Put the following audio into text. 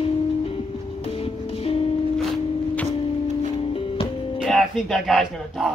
Yeah, I think that guy's gonna die.